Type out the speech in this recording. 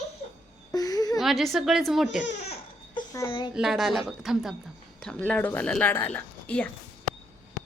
माझे सगळेच मोठे आहेत. लाडाला बघ, थांब थांब थांब थांब, लाडोबाला लाडाला या.